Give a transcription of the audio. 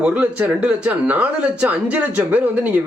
1 லட்சம், 2 லட்சம், 4 லட்சம், 5 லட்சம் பேர் வந்து நீங்க.